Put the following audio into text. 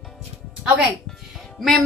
Ok, me